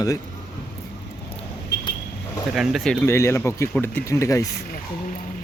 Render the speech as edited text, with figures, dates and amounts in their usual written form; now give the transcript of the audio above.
അത് രണ്ട് സൈഡും വേലിയെല്ലാം പൊക്കി കൊടുത്തിട്ടുണ്ട് ഗൈസ്.